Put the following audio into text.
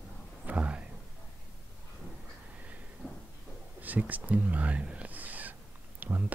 5. 16 miles.